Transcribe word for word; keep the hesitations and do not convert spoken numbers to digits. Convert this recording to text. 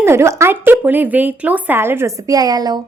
ഇന്നൊരു അടിപൊളി weight loss salad recipe ആയാലോ?